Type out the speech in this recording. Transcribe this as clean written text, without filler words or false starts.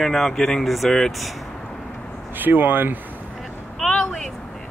We're now getting dessert. She won. I always win.